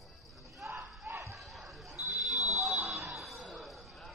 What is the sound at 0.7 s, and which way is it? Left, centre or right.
Battle cry, right.